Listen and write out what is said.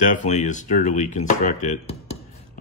Definitely is sturdily constructed.